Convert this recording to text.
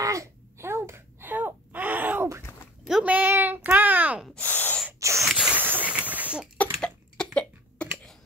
Help! Help! Help! You man, come!